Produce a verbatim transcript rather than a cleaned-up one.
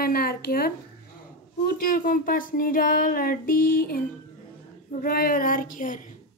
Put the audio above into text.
An arc here. Put your compass needle at D and draw your arc here.